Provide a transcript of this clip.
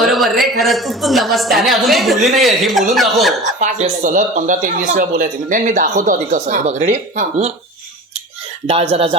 बरोबर रे, खरंच तू नमस्कार. नाही, अजून तू बोलली नाहीये, हे बोलून दाखव. ते सलग 15 ते 20 वेळा बोलायचे. नाही, मी दाखवतो आधी कसं आहे. बघ, रेडी? डाळ जरा.